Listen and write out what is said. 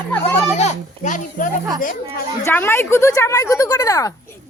জামাই কুদু, জামাই কুদু করে দাও।